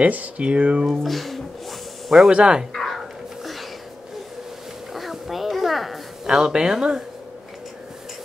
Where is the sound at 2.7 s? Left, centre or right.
Centre.